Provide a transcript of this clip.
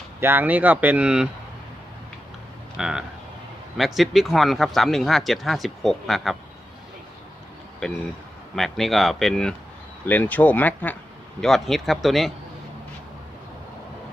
ยางนี้ก็เป็น Maxxis Bighorn ครับ315756นะครับ เป็นแม็กนี่ก็เป็น Lenso แม็กฮะยอดฮิตครับตัวนี้